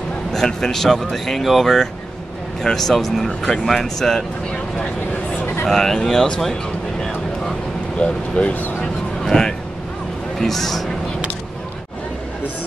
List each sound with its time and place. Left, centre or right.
0.3 s speech: centre
4.5 s a sound: left
5.7 s speech: centre
7.0 s vehicle: centre
8.0 s speech: left
9.2 s vehicle: centre
10.4 s speech: centre